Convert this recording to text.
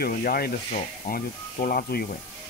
有压力的时候，然后就多拉住一会。